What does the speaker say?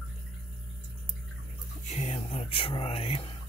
Okay, I'm gonna try.